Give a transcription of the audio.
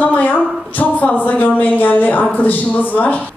Çok fazla görme engelli arkadaşımız var.